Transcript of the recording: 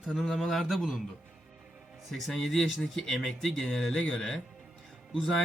Tanımlamalarda bulundu. 87 yaşındaki emekli generale göre uzay.